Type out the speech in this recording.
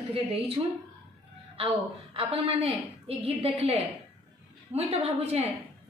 ଏଥିରେ ଦେଇଛୁଁ। ଆଉ ଆପଣମାନେ ଇ ଗୀତ୍ ଦେଖିଲେ ମୁଇଁ ତ ଭାବୁଛେଁ।